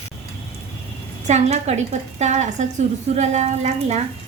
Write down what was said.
चांगला कढीपत्ता असा चुरचुराला लागला.